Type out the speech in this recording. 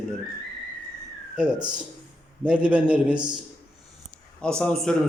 Evet, merdivenlerimiz, asansörümüz.